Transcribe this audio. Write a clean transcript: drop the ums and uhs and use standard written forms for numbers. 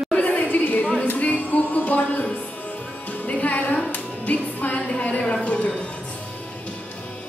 सबैजना एकचोटि हेरिदिनुहोस् रे, कोकको बोटल देखाएर, बिग स्माइल देखाएर एउटा फोटो।